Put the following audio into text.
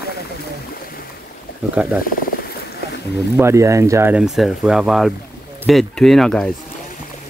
Look at that. Everybody enjoy themselves. We have all bed too, you know, guys.